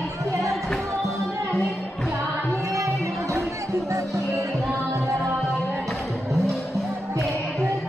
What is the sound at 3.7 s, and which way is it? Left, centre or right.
Music, right.